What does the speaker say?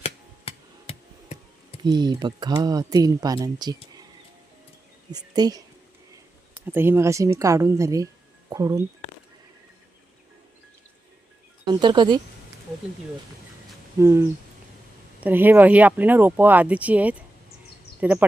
ही बघा, तीन पानांची दिसते. आता ही मगाशी मी काढून झाली खोडून. नंतर कधी होतील ती व्यवस्थित. तर हे बघ, ही आपली ना रोपं आधीची आहेत. त्याला.